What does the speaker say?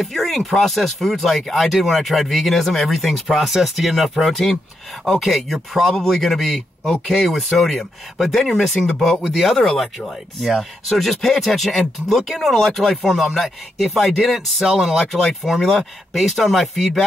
If you're eating processed foods like I did when I tried veganism, everything's processed to get enough protein. Okay, you're probably going to be okay with sodium, but then you're missing the boat with the other electrolytes. Yeah. So just pay attention and look into an electrolyte formula. If I didn't sell an electrolyte formula based on my feedback,